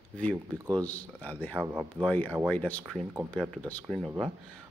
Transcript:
view because they have a wider screen compared to the screen of a